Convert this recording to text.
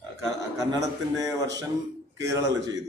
കന്നഡത്തിന്റെ version കേരളയിൽ ചെയ്തു.